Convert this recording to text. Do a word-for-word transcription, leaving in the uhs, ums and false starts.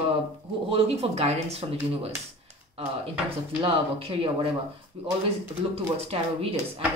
Uh, who, who are looking for guidance from the universe, uh, in terms of love or career or whatever. We always look towards tarot readers, and